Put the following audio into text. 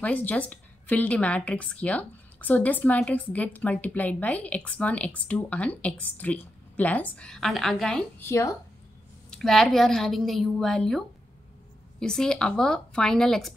Just fill the matrix here. So this matrix gets multiplied by x1, x2 and x3 plus, and again here where we are having the u value, you see our final